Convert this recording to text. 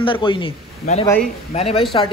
अंदर कोई नहीं। मैंने भाई स्टार्टिंग।